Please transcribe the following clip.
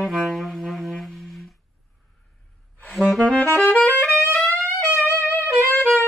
(no speech)